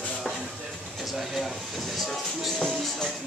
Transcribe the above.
As I said, Fuß.